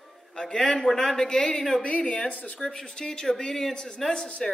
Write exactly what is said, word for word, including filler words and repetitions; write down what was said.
Again, we're not negating obedience. The scriptures teach obedience is necessary.